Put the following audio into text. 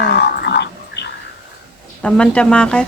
แต่มันจะมาค